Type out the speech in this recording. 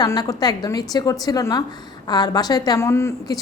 রান্না করতে একদমই ইচ্ছে করছিল না, আর বাসায় তেমন কিছু।